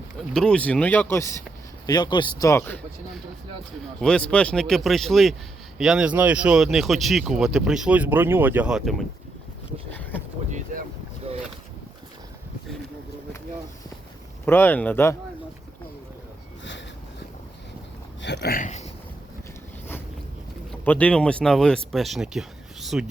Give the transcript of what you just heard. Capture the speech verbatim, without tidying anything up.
Друзі, ну якось, якось так. Починаємо трансляцію нашу. ВСПшники прийшли, я не знаю, що від них очікувати. Прийшлось броню одягати мені. Йдемо. Всім доброго дня. Правильно, да? Починаємо наш цікавий. Подивимось на ВСПшників в суді.